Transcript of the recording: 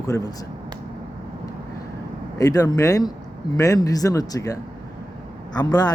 করে ফেলছে। এইটার main main reason হচ্ছে গিয়া আমরা।